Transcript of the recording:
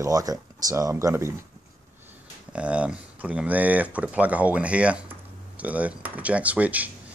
Like it. So I'm going to be putting them there, put a plugger hole in here for the jack switch.